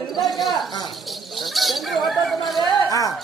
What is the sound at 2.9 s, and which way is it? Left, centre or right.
Speech, left.